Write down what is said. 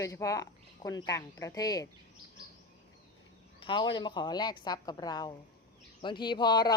ยเฉพาะคนต่างประเทศ เขาก็จะมาขอแลก sub กับเรา บางทีพอเรา